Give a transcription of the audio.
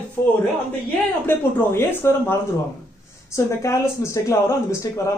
4, அந்த ஏ அப்படியே போட்டுருவாங்க, ஏ ஸ்கொயரை மறந்துடுவாங்க. ஸோ இந்த கேர்லெஸ் மிஸ்டேக்ல வரும். அந்த மிஸ்டேக் வராம.